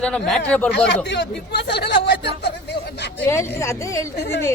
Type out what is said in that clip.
ಮ್ಯಾಟ್ರೇ ಬರಬಾರ್ದು. ಅದೇ ಹೇಳ್ತಿದ್ದೀನಿ.